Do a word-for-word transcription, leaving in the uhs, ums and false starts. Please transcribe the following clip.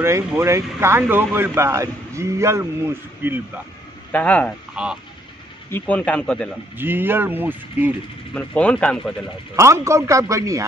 भोरे भोरे कांड हो गइल बा, जियल मुश्किल बा। तहार? हाँ। ई कौन काम कर देला? जियल मुश्किल। मन कौन काम कर देला? हम कौन काम करनी है?